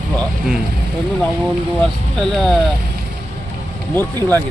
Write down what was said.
ಒಂದು ನಾವು ಒಂದು ವರ್ಷದ ಮೇಲೆ 3 ತಿಂಗಳಾಗಿದೆ.